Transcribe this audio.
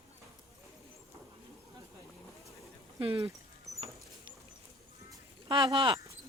พ่อพ่อ